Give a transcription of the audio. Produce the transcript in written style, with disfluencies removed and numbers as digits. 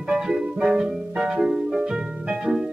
(no speech)